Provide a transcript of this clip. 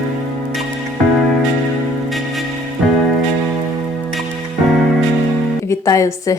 Вітаю всіх.